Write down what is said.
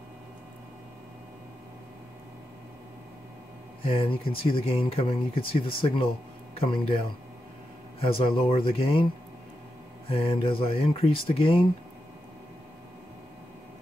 And you can see the gain coming, you can see the signal coming down as I lower the gain, and as I increase the gain,